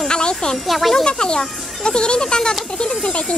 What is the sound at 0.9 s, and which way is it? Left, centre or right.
Speech, left.